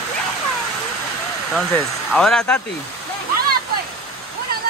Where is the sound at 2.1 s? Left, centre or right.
Centre.